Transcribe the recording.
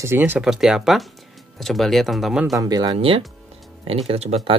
Posisinya seperti apa? Kita coba lihat teman-teman tampilannya. Nah, ini kita coba tarik.